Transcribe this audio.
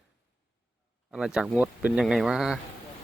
อาณาจักรมดเป็นยังไงวะ